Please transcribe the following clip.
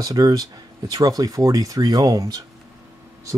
It's roughly 43 ohms. So